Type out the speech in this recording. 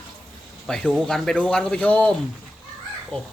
ไปดูกันไปดูกันคุณผู้ชม โอ้